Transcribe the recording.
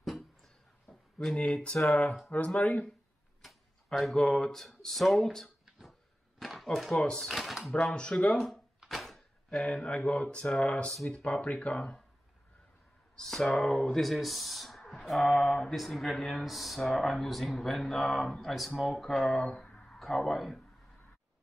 We need rosemary. I got salt, of course brown sugar, and I got sweet paprika. So this is these ingredients I'm using when I smoke kahawai.